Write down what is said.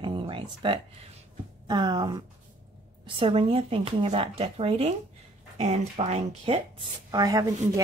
Anyways, but so when you're thinking about decorating and buying kits, I haven't yet.